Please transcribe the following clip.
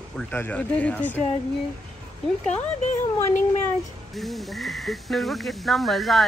उल्टा जा रही है। उधर उधर जा रही है। नूर कहाँ गए हम मॉर्निंग में आज? नूर को कितना मजा आ